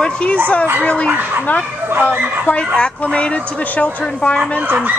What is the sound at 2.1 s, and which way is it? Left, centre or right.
Speech, right.